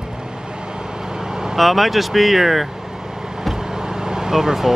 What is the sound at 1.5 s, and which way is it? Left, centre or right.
Speech, centre.